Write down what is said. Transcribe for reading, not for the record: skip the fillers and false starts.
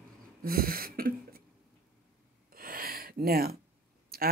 Now,